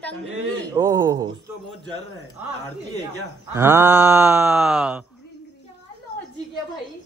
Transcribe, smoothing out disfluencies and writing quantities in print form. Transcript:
ओ हो हो. तो बहुत जर रहा है, आरती है क्या? हाँ. क्या लॉजिक है भाई.